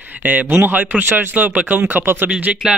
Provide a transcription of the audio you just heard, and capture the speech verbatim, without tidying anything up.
E, bunu Hypercharge'la bakalım kapatabilecekler.